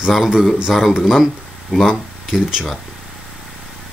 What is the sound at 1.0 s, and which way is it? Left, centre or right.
Speech, centre.